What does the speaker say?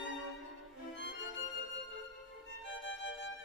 (no speech)